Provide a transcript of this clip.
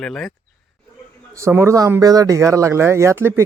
आहेत. समोरचा आंब्याचा ढिगारा लागलाय. यातले.